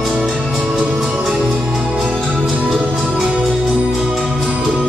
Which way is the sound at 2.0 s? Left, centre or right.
Centre.